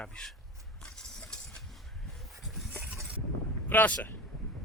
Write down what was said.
Robisz. Proszę.